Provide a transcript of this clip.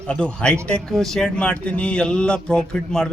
ಅದು high tech shed ಮಾಡ್ತೀನಿ, ಎಲ್ಲ ಪ್ರಾಫಿಟ್.